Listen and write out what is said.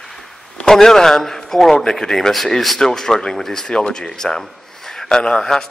On the other hand, poor old Nicodemus is still struggling with his theology exam and has